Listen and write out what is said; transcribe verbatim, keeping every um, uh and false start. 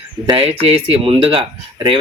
దయచేసి ముందుగా.